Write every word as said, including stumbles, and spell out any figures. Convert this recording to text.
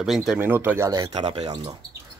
veinte minutos ya les estará pegando.